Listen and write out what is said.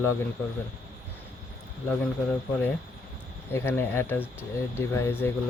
Log in করবেন। Log in করার পরে এখানে অ্যাটাচ ডিভাইস এগুলো।